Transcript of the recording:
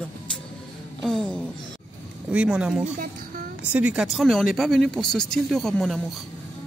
Oh. Oui, mon amour. C'est du 4 ans, mais on n'est pas venu pour ce style de robe, mon amour.